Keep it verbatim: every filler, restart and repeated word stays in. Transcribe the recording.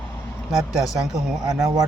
นัตจะสังคโหอนวั